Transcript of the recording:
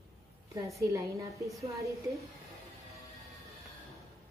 ત્રાસી લાઈન આપીશું આ રીતે.